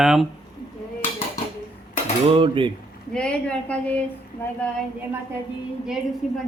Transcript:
રામ. જય દ્વારકાધીશ. જોરથી. જય દ્વારકાધીશ. Bye bye. જય માતાજી, જય ઋષિ.